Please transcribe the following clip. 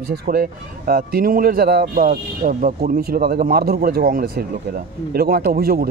বিশেষ করে তৃণমূলের যারা কর্মী ছিল তাদেরকে মারধর করেছে কংগ্রেসের লোকেরা, এরকম একটা অভিযোগ উঠেছে।